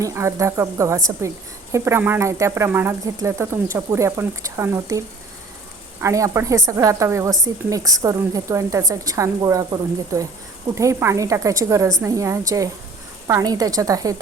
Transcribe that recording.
अर्धा कप गव्हाचं पीठ. हे प्रमाण आहे, त्या प्रमाणात घेतलं तर तुमच्या पुऱ्या पण छान होतील. आणि आपण हे सगळं आता व्यवस्थित मिक्स करून घेतो आणि त्याचा एक छान गोळा करून घेतो आहे. कुठेही पाणी टाकायची गरज नाही आहे, जे पाणी त्याच्यात आहे.